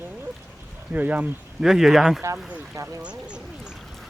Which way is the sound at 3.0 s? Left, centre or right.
Centre.